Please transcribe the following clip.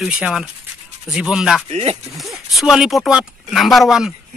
হৈছে আমাৰ জীৱন দা, ছোৱালী পটোৱাত নাম্বাৰ 1।